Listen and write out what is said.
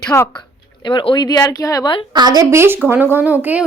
ঠক। এবার ওই দিয়ে আর কি হয় বল? আগে বেশ ঘন ঘন ওকে।